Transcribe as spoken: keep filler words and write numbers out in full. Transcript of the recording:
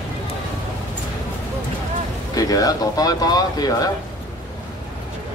起起来啊，大包一包啊，起来啊。